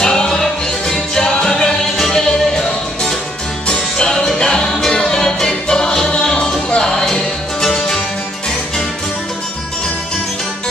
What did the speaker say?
Summertime, we'll have big fun on the bayou.